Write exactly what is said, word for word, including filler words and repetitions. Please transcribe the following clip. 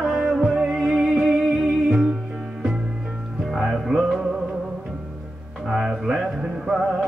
Way. I've loved, I've laughed and cried.